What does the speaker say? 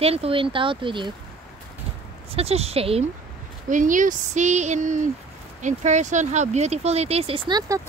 Didn't went out with you. Such a shame. When you see in person how beautiful it is, it's not that.